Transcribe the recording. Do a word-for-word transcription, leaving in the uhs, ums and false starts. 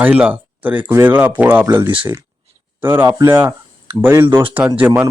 पाहिला तर एक वेगळा पोळा आपल्याला दिसेल. तर आपल्या बैल दोस्तांचे मन.